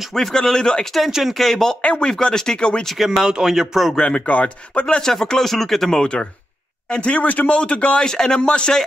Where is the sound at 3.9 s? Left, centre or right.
Left.